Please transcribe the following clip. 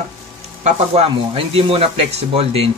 Papagawa mo ay hindi muna flexible.